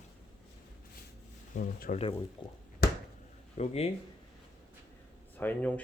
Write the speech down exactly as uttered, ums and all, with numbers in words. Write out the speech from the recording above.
음, 잘 되고 있고, 여기 사 인용.